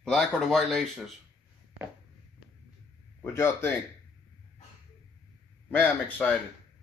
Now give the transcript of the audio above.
Black or the white laces? What y'all think? Man, I'm excited.